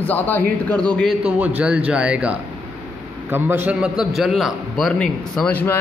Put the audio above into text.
ज़्यादा हीट कर दोगे तो वो जल जाएगा। कंबशन मतलब जलना, बर्निंग, समझ में आया?